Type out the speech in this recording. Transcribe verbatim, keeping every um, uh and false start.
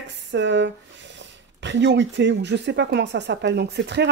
Euh, priorité, ou je sais pas comment ça s'appelle. Donc c'est très